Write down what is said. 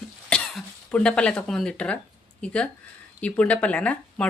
ಪುಂಡ ಪಲ್ಯ ತೊಗೊಂಬಂದಿಟ್ರ. ಈಗ ಈ ಪುಂಡ ಪಲ್ಯನ.